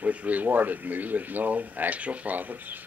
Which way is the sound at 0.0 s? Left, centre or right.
Right.